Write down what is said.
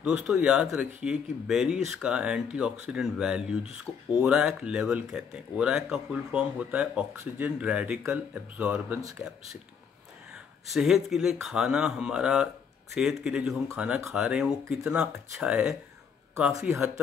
दोस्तों याद रखिए कि बेरीज़ का एंटीऑक्सीडेंट वैल्यू, जिसको ओरैक लेवल कहते हैं, ओरैक का फुल फॉर्म होता है oxygen radical absorbance capacity. सेहत के लिए खाना, हमारा सेहत के लिए जो हम खाना खा रहे हैं वो कितना अच्छा है, काफ़ी हद तक।